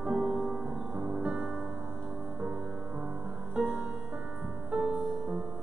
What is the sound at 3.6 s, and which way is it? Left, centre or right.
Music, right.